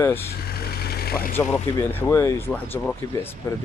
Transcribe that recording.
واحد جبرو كيبيع الحوايج، واحد جبرو كيبيع.